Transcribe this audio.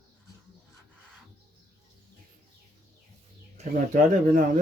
แคปหน้าจอเด้อพี่น้องเด้อ